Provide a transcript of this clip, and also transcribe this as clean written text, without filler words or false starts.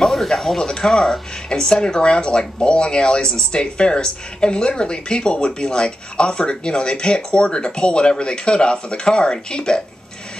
Promoter got hold of the car and sent it around to like bowling alleys and state fairs, and literally people would be like offered, you know, they pay a quarter to pull whatever they could off of the car and keep it.